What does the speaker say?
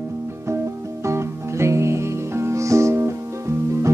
Please.